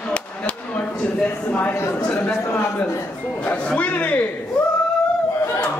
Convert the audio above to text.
Illinois. To the best of my ability. To the best of my ability. That's sweet it is.